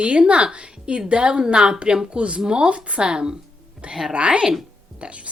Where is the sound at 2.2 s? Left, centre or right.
Right.